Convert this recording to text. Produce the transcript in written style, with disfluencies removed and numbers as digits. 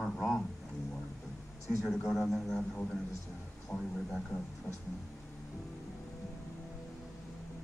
Aren't wrong anymore, but it's easier to go down that rabbit hole than it is to claw your way back up, trust me.